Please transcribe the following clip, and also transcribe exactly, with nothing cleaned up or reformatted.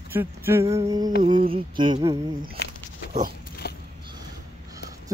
Do, do, do, do. Oh.